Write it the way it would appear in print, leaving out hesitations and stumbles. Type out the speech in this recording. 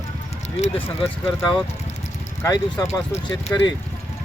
विविध संघर्ष करत आहोत. काही दिवसापासून शेतकरी.